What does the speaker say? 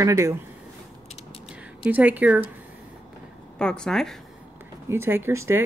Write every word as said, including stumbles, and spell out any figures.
Gonna do. You take your box knife, you take your stick.